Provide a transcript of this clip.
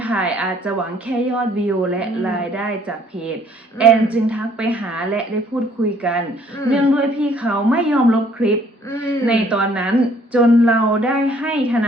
ถ่ายอาจจะหวังแค่ยอดวิวและรายได้จากเพจ แอนจึงทักไปหาและได้พูดคุยกัน เนื่องด้วยพี่เขาไม่ยอมลบคลิป ในตอนนั้นจนเราได้ให้ทน